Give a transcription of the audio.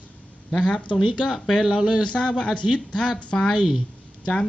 นะครับ ตรงนี้ก็เป็นเราเลยทราบว่าอาทิตย์ธาตุไฟ จันทร์